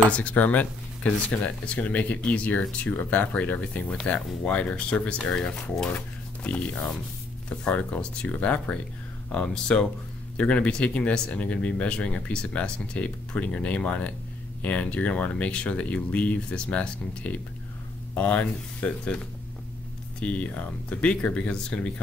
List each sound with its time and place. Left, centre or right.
0.1 s speech: left
2.9 s speech: left
5.9 s speech: left
9.5 s speech: left
10.3 s speech: left
20.2 s speech: left